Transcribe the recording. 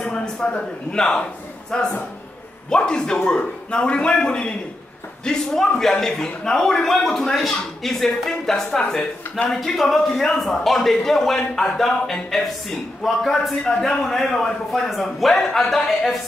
Mnanipata vyema? Now, Sasa what is the world? Na ulimwengu ni nini? This world we are living Na huu ulimwengu tunaishi is a thing that started na ni kitu ambacho kilianza on the day when Adam and Eve sinned. Wakati Adamu na Eva walipofanya dhambi. When Adam and Eve